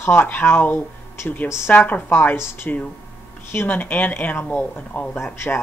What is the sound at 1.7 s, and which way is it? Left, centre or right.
A woman's voice, left.